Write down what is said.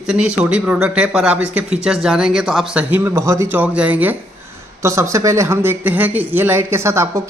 इतनी छोटी प्रोडक्ट है पर आप इसके फीचर्स जानेंगे तो आप सही में बहुत ही चौंक जाएंगे। तो सबसे पहले हम देखते हैं कि ये लाइट के साथ आपको